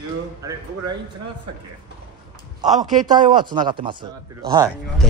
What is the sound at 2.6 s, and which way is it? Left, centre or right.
Speech, right.